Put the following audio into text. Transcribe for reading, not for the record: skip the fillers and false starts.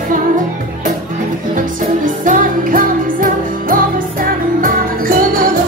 Until the sun comes up over Santa Monica.